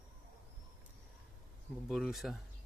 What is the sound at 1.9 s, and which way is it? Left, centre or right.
Speech, centre.